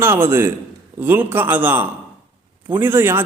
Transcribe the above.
3வது துல்கஅதா புனித.